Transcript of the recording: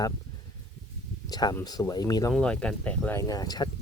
บ ฉ่ำสวยมีร่องรอยการแตกลายงาชัด